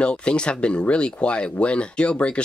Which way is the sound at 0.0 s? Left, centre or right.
Left.